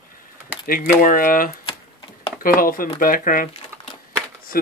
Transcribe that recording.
Ignore Qoheleth in the background.